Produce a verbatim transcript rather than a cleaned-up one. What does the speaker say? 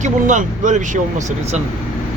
Ki bundan böyle bir şey olmasın insanın.